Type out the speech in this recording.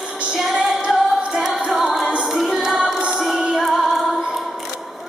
Känner doften från en stilla ocean.